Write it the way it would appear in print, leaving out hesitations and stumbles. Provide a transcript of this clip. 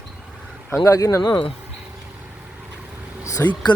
ಹಾಗಾಗಿ ನಾನು ಸೈಕಲ್.